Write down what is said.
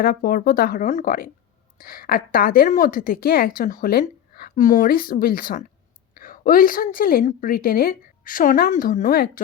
পর্বতারোহণ করেন। আর তাদের মধ্যে থেকে একজন হলেন মরিস উইলসন। উইলসন ছিলেন ব্রিটেনের স্বনামধন্য একজন।